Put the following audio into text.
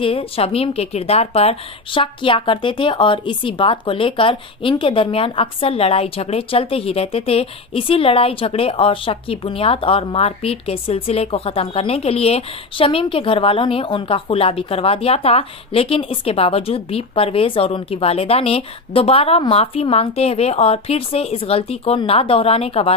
शमीम के किरदार पर शक किया करते थे और इसी बात को लेकर इनके दरमियान अक्सर लड़ाई झगड़े चलते ही रहते थे। इसी लड़ाई झगड़े और शक की बुनियाद और मारपीट के सिलसिले को ख़त्म करने के लिए शमीम के घर वालों ने उनका खुला भी करवा दिया था, लेकिन इसके बावजूद भी परवेज और उनकी वालिदा ने दोबारा माफ़ी मांगते हुए और फिर से इस गलती को ना दोहराने का।